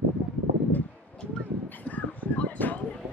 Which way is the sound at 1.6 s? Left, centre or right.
Left.